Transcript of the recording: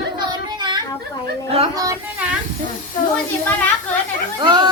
เขินด้วยนะ เอาไปเลย เขินด้วยนะ ดูสิป้ารักเขินนะดูสิ